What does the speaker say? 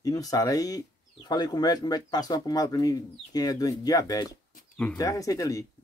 E não sara. Aí falei com o médico passou uma pomada pra mim, quem é doente de diabetes. Tem a receita ali.